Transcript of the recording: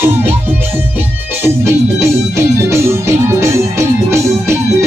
(no speech)